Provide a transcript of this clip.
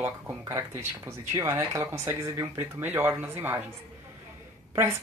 Coloca como característica positiva, né, que ela consegue exibir um preto melhor nas imagens. Para